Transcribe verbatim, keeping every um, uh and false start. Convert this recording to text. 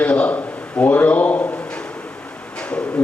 പ്രത്യേകത ഓരോ.